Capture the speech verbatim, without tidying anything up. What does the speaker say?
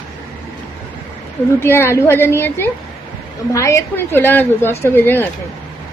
রুটি আর আলু ভাজা নিয়েছে। ভাই এক্ষুনি চলে আসবে, দশটা বেজে গেছে।